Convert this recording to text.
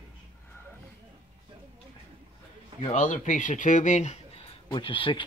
Your other piece of tubing, which is 6